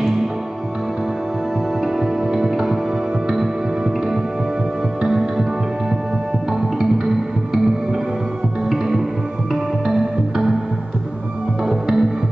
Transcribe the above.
(no speech)